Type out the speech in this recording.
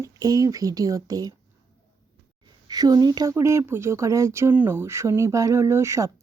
এই ভিডিওতে। শনি ঠাকুরের পুজো করার জন্য শনিবার হলো সব।